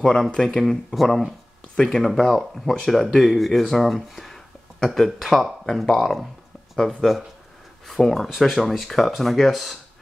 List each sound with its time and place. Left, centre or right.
0.0 s speech: centre